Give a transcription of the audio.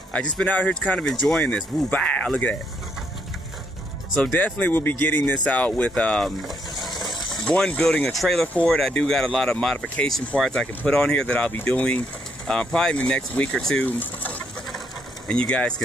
I just been out here kind of enjoying this. Woo, bye, look at that. So definitely we'll be getting this out with one, building a trailer for it. I do got a lot of modification parts I can put on here that I'll be doing probably in the next week or two. And you guys can